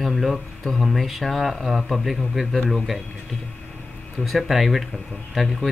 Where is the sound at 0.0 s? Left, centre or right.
Centre.